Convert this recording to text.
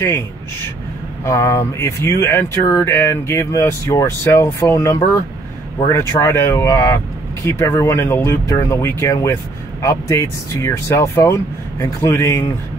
Change. If you entered and gave us your cell phone number, we're going to try to keep everyone in the loop during the weekend with updates to your cell phone, including